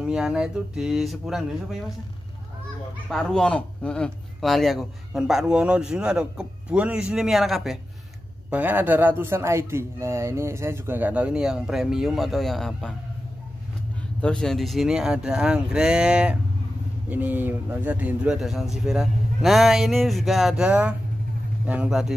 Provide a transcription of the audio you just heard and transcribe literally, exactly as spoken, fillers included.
Miana itu di Sepuran ini siapa ya, Mas? Pak Ruwono. Heeh. Lali aku. Dan Pak Ruwono di sini ada kebun di sini Miana kabeh. Bahkan ada ratusan I D. Nah, ini saya juga nggak tahu ini yang premium atau yang apa. Terus yang di sini ada anggrek. Ini maksudnya di Indro ada Sansevieria. Nah, ini juga ada yang tadi.